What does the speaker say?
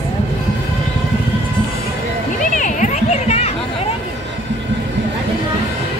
இறங்கிருடா.